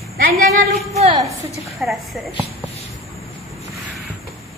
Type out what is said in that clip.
Dan jangan lupa secukup rasa.